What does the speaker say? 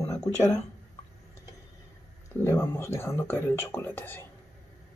Una cuchara le vamos dejando caer el chocolate así.